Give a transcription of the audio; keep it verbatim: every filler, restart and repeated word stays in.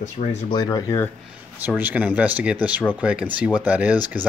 This razor blade right here. So we're just gonna investigate this real quick and see what that is, 'cause